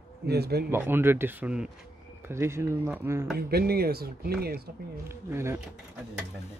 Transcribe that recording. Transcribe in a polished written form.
Yeah, it's bent. About 100 different positions and that, man. You're bending it, so putting it and stopping it. Innit? I didn't bend it.